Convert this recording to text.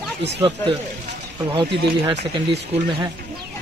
इस वक्त Prabhavati Devi higher secondary school में है।